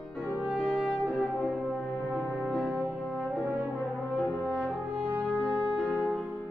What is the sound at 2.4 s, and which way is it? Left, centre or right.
Music, centre.